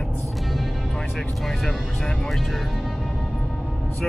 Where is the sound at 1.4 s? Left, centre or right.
Centre.